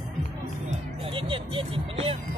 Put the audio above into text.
Нет, нет, дети, мне.